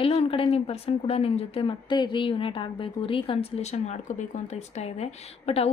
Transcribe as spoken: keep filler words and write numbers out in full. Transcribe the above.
ಎಲ್ಲೋ ಒಂದು ಕಡೆ ನಿಮ್ಮ ಪರ್ಸನ್ ಕೂಡ ನಿಮ್ಮ ಜೊತೆ ಮತ್ತೆ ರೀಯುನೈಟ್ ಆಗಬೇಕು, ರೀಕನ್ಸಿಲೇಷನ್ ಮಾಡ್ಕೋಬೇಕು ಅಂತ ಇಷ್ಟ ಇದೆ. ಬಟ್.